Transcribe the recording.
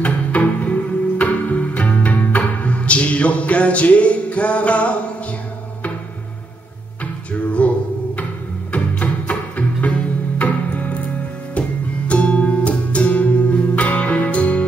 지옥까지 가봐.